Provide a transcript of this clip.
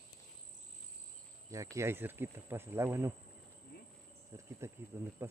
Y aquí ahí cerquita pasa el agua, ¿no? Cerquita aquí donde pasa.